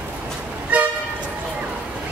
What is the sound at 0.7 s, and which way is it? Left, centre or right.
Vehicle, right.